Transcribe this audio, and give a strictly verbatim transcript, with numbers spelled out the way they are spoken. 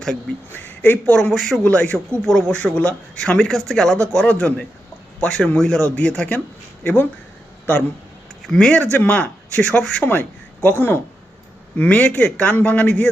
থাকবি। এই পরামর্শগুলো, এইসব কুপরামর্শগুলো স্বামীর কাছ থেকে আলাদা করার জন্যে পাশের মহিলারাও দিয়ে থাকেন। এবং তার মেয়ের যে মা, সে সব সময় কখনো মেয়েকে কান ভাঙানি দিয়ে।